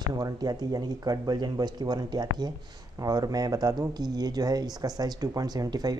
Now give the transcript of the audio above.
Warranty आती है, यानी कि cut, bulge and bast की वारंटी आती है। और मैं बता दूं कि ये जो है इसका साइज़ 2.75।